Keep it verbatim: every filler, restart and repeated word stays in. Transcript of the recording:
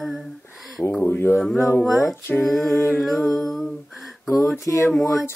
Cú yom lâu quá chữ lu cú thiên mua.